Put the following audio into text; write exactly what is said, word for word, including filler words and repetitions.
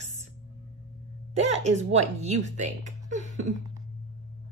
That is what you think.